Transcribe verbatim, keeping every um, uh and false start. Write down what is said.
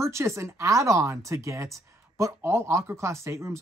Purchase an add-on to get, but all Aqua Class staterooms